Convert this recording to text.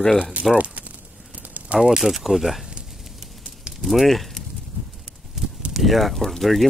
Дров. А вот откуда. Я уж другим.